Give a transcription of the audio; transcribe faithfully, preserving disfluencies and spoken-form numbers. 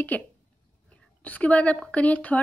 ठीक है। उसके बाद आपको करनी है थर्ड।